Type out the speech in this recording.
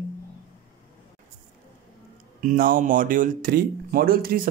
Now module 3। Module 3।